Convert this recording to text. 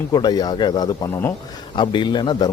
நன்கொடையாக ஏதாவது பண்ணணும். அப்படி இல்லைன்னா.